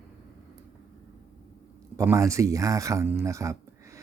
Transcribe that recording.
ประมาณ 4-5 ครั้งนะครับ